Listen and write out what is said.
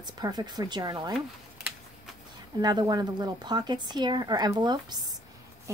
It's perfect for journaling. Another one of the little pockets here, or envelopes.